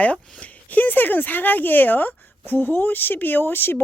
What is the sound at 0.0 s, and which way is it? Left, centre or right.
Speech, centre.